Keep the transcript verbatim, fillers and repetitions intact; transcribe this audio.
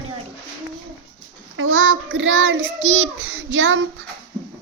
Walk, run, skip, jump.